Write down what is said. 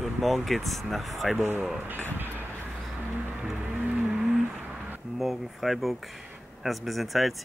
Und morgen geht's nach Freiburg. Morgen Freiburg. Erst ein bisschen Zeit.